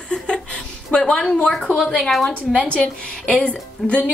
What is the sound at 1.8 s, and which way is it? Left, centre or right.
Speech, centre.